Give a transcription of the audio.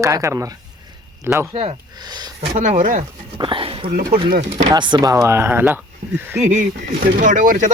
काय करणार? लाव. तसं नाही हो रे, पुढनं पुढनं. असं भावा, हा लाव. त्याचं भावड्या वरच्या.